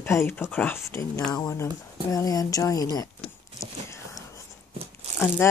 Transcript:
Papercrafting now, and I'm really enjoying it. And